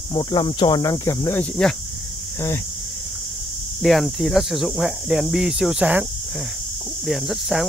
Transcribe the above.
Một lòng tròn đăng kiểm nữa anh chị nhá. Đây. Đèn thì đã sử dụng hệ đèn bi siêu sáng, đèn rất sáng.